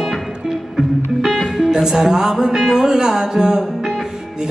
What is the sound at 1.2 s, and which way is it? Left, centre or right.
Music, centre.